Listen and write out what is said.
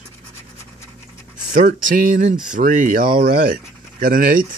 13 and 3. All right. Got an 8.